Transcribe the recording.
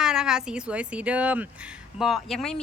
นะคะ สีสวยสีเดิม เบาะยังไม่มี